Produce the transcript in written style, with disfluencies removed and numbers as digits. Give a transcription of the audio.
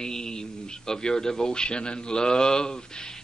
Of your devotion and love.